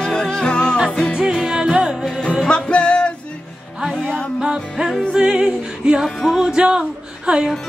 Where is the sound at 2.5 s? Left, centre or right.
Left.